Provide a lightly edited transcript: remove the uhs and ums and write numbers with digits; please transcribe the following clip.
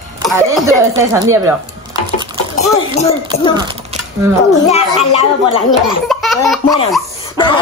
Adentro debe ser sandía, pero... No. No. Al lado por la mierda. Bueno.